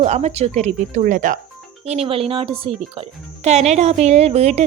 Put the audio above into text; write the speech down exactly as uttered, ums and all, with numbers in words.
அமைச்சு தெரிவித்துள்ளது. இனி வெளிநாட்டு செய்திகள். கனடாவில் வீட்டு